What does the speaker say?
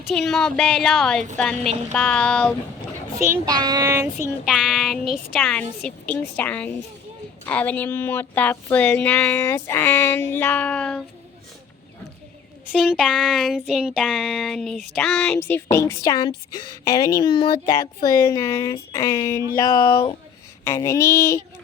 In mobile all from in bow. Sing tan, is time, shifting stands. Have any more thankfulness and love. Sing tan, is time, shifting stamps. Have any more thankfulness and love. Have any.